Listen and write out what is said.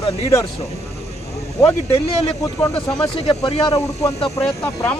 Leaders ಹೋಗಿ ಡೆಲ್ಲಿಯಲ್ಲಿ ಕೂತ್ಕೊಂಡು ಸಮಸ್ಯೆಗೆ ಪರಿಹಾರ ಹುಡುಕುವಂಥ ಪ್ರಯತ್ನ.